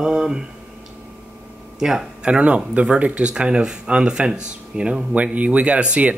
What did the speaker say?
Yeah, I don't know. The verdict is kind of on the fence, you know. We got to see it.